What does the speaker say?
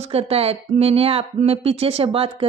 करता है। मैं पीछे से बात कर।